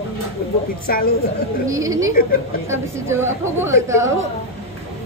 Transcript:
Gua pizza lu. Iya nih, habis sejauh apa gua nggak tahu.